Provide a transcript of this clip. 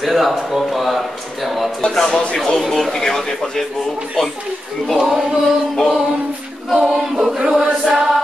Dziedāt kopā ar citiem latviešiem. Otrā balss ir bum, bum, tikai otrie padzied bum, un bum, bum, bumbu grozā.